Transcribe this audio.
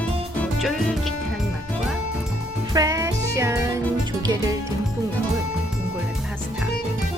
쫄깃한 맛과 fresh한 조개를 듬뿍 넣은 봉골레 파스타.